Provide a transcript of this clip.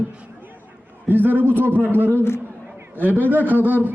Bizlere bu toprakları ebede kadar.